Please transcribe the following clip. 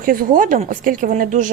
Згодом, оскільки вони дуже